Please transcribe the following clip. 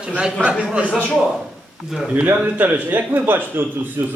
Навіть брати гроші. За що? Юліан Віталійович, а як ви бачите оцю всю